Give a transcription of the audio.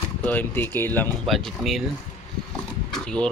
So MTK lang budget meal. Siguro.